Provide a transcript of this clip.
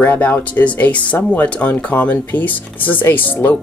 Rabout is a somewhat uncommon piece. This is a slope